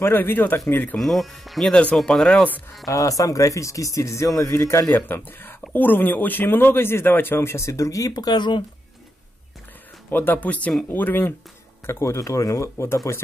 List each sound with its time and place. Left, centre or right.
0.0 s speech: left
0.9 s speech: centre
1.7 s speech: centre
2.9 s speech: left
10.1 s speech: left
11.8 s speech: left